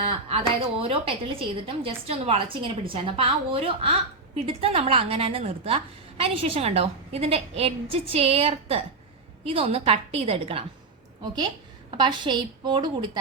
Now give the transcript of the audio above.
അതായത് ഓരോ പെറ്റൽ ചെയ്തിട്ടും ജസ്റ്റ് ഒന്ന് വളച്ചിങ്ങനെ പിടിച്ചായിരുന്നു. അപ്പോൾ ആ ഓരോ പിടുത്തം നമ്മൾ അങ്ങനെ തന്നെ നിർത്തുക. അതിനുശേഷം കണ്ടോ, ഇതിന്റെ എഡ്ജ് ചേർത്ത് ഇതൊന്ന് കട്ട് ചെയ്തെടുക്കണം. ഓക്കെ, അപ്പോൾ ആ ഷേപ്പോട് കൂടി.